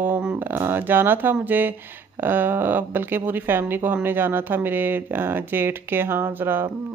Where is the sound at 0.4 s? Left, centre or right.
Right.